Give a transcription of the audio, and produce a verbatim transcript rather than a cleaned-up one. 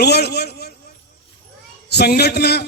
चळवळ, संघटना.